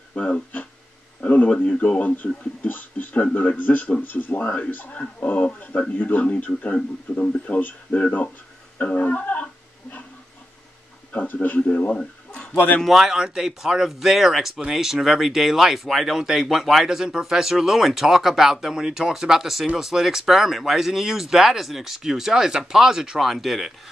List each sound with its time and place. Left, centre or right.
0.2 s a man's voice: left
8.7 s music: left
11.1 s a man's voice: left
12.8 s speech: centre